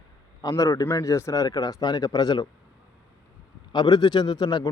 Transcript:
అందరూ డిమాండ్ చేస్తున్నారు ఇక్కడ స్థానిక ప్రజలు. అభివృద్ధి చెందుతున్న.